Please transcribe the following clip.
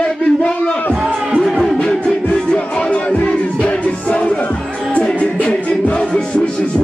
Let me roll up. Whip it, whip it, nigga, all I need is baking soda. Take it, taking over, swishes.